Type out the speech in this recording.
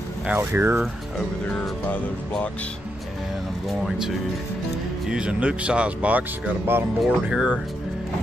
Out here, over there by those blocks, and I'm going to use a nuke size box. I got a bottom board here.